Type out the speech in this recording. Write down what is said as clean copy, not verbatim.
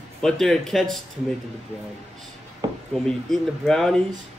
But there's a catch to making the brownies. Gonna be eating the brownies.